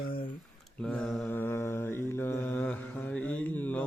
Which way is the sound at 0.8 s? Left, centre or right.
Centre.